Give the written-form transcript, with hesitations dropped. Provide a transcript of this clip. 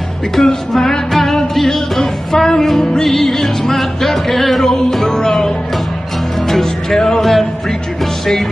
Because my idea of finery is my duck hat overalls. Just tell that preacher to save.